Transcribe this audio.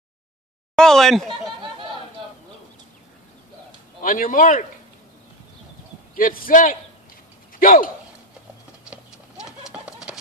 Rolling. On your mark. Get set. Go!